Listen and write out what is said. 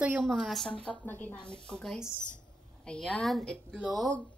Ito yung mga sangkap na ginamit ko, guys. Ayan, itlog.